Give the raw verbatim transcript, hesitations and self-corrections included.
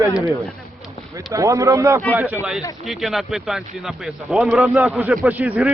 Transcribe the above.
п'ять гривень. Он в Ромнах уже- Бачила, скільки на квитанції написано. Он в Ромнах уже по шість гривень.